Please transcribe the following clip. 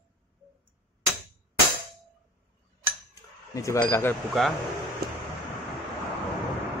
Ini juga sudah terbuka.